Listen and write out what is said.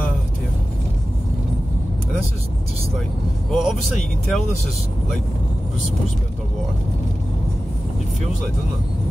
Oh dear. And this is just like, well, obviously you can tell this is like was supposed to be underwater. It feels like, doesn't it?